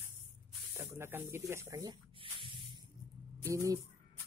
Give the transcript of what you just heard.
Kita gunakan begitu guys sekarang ya. Ini.